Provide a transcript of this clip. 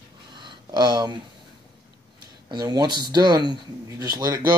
And then once it's done, you just let it go.